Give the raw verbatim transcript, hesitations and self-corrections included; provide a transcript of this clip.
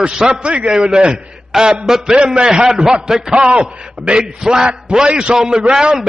Or something. They would, uh, uh, but then they had what they call a big flat place on the ground.